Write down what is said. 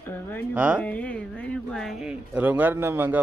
Ha? Vani kwahe, vani kwahe. Rongoa rina manga.